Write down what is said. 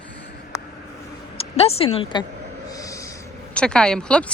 Да, синулька? Чекаємо хлопців.